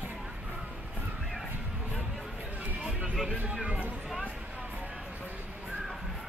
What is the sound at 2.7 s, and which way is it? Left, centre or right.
Music, right.